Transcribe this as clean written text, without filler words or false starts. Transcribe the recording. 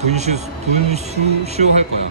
분슈 할 거야.